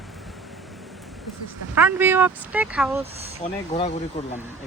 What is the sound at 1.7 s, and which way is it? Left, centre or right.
Speech, centre.